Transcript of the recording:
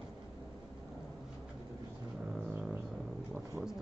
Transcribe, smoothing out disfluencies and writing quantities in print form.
What was